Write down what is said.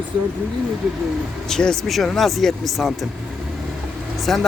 Santim değil miydi bu? Kesmiş onu, nasıl 70 santim? Sen de.